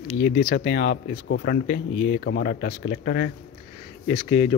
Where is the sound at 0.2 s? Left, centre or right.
Left.